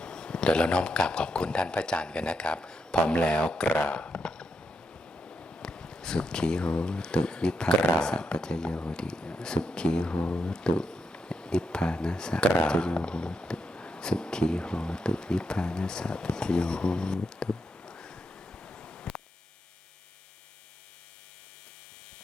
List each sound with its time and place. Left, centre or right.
0.0 s speech: centre
3.9 s a sound: left
5.6 s speech: centre
18.9 s hum: left